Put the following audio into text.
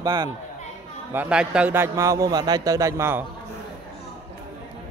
បានបាទដាច់ទៅដាច់មកបងបាទដាច់ទៅដាច់មក។